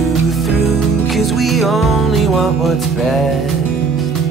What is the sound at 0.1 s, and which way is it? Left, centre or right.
Music, centre.